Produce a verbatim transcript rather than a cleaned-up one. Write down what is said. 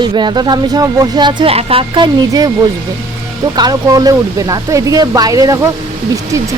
বসবে না। তো ঠাম্মির সঙ্গে বসে আছে, একা একা নিজে বসবে, তো কারো কোলে উঠবে না। তো এদিকে বাইরে দেখো বৃষ্টির।